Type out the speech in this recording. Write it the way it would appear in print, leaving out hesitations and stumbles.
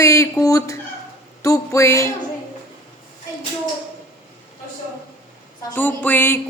Кут, тупий, тупий.